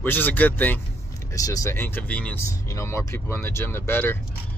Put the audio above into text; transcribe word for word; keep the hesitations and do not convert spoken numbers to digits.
which is a good thing. It's just an inconvenience. You know, more people in the gym, the better.